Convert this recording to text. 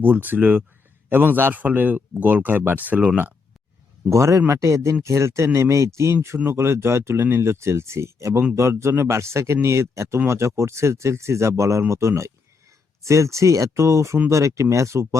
ভুল ছিল এবং যার ফলে গোল খায় বার্সেলোনা। ঘরের মাঠে এদিন খেলতে নেমেই 3-0 গোলের জয় তুলে নিল চেলসি এবং 10 জনে বার্সাকে নিয়ে এত মজা করছে চেলসি যা বলার মতো নয়। চেলসি এত সুন্দর একটি ম্যাচ উপহার।